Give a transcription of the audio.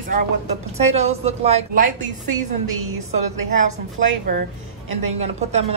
These are what the potatoes look like. Lightly season these so that they have some flavor, and then you're going to put them in the